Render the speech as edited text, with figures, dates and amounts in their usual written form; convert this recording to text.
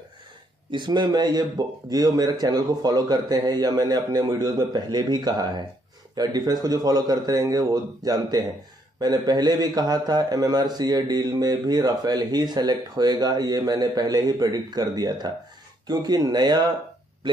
इसमें मैं ये जो मेरे चैनल को फॉलो करते हैं या मैंने अपने वीडियोस में पहले भी कहा है या डिफेंस को जो फॉलो करते रहेंगे वो जानते हैं, मैंने पहले भी कहा था MMRCA deal में भी राफेल ही सेलेक्ट होएगा, ये मैंने पहले ही प्रेडिक्ट कर दिया था, क्योंकि नया।